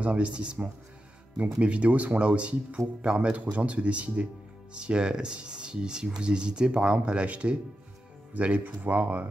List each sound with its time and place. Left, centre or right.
0.0 s speech: right